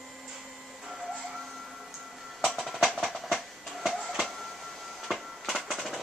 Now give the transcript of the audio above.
(no speech)